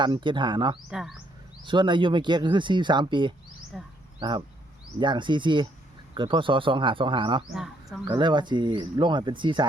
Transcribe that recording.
กัน75เนาะ จ้ะ ส่วนอายุแม่เก๋ก็คือ43ปี จ้ะ นะครับย่าง44เกิดพศ2525เนาะ จ้ะ ก็เลยว่าสิลงให้เป็น43